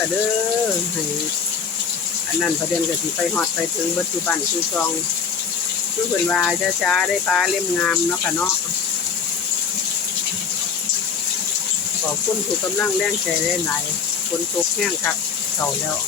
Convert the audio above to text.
เด้อ ให้อันนั้นป้าเดือนก็สิไปฮอดไปถึงเบิดสู่บ้านสู่ซอง คือเพิ่นว่าช้าๆ ได้พร้าเล่มงามเนาะค่ะเนาะ ขอบคุณทุกกำลังแรงใจหลายๆ ฝนตกแฮงคัก เข้าแล้ว